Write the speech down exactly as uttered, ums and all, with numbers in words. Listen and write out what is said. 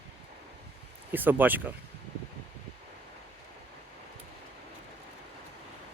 І собачка.